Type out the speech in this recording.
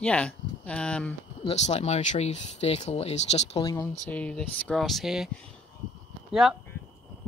Yeah, looks like my retrieve vehicle is just pulling onto this grass here. Yep.